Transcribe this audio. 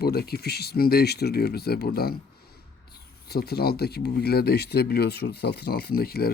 Buradaki fiş ismini değiştir diyor bize buradan. Satırın alttaki bu bilgileri değiştirebiliyoruz. Şurada satırın altındakileri.